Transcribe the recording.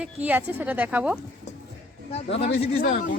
কি আছে সেটা দেখাবো। দাদা বেশি দিস না।